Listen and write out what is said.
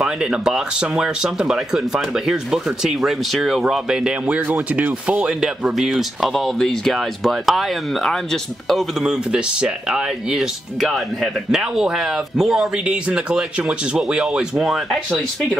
Find it in a box somewhere or something, but I couldn't find it. But here's Booker T, Rey Mysterio, Rob Van Dam. We are going to do full in-depth reviews of all of these guys, but I'm just over the moon for this set. I just, God in heaven. Now we'll have more RVDs in the collection, which is what we always want. Actually, speaking